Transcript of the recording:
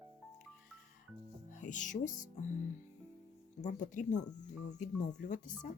Щось вам потрібно відновлюватися.